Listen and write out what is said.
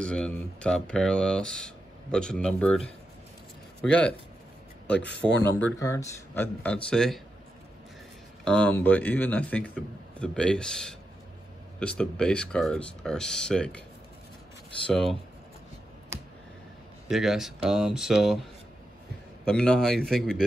And top parallels, bunch of numbered. We got like 4 numbered cards, I'd say. But even I think the base, just the base cards are sick. So yeah, guys. So let me know how you think we did.